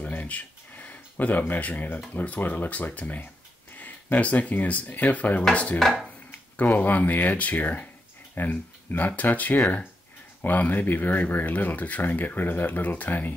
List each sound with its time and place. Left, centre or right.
0.0 s a sound: left
1.5 s speech: left
5.5 s dishes: left
6.5 s speech: left